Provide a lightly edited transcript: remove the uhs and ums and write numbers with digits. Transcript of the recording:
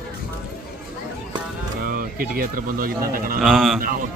ಕಿಟಕಿ ಹತ್ರ ಬಂದು ಹೋಗಿದ್ನ.